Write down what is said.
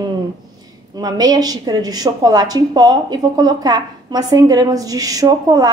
Uma meia xícara de chocolate em pó e vou colocar umas 100 gramas de chocolate.